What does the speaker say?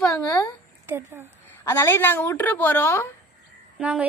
பாருங்க. அதனால இது நாங்க விட்டுற போறோம். நாங்க.